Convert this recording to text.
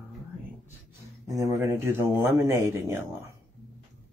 All right. And then we're going to do the lemonade in yellow.